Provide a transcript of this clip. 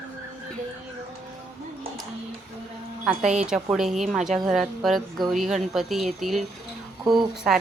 आता याच्या पुढेही माझ्या घरात परत गौरी गणपती येतील खूप सारे.